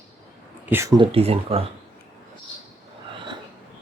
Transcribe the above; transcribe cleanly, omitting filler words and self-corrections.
কি সুন্দর ডিজাইন করা।